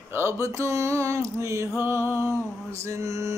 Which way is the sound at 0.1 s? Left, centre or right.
Right.